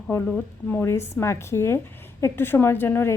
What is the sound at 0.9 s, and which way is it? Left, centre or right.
A woman's voice, left.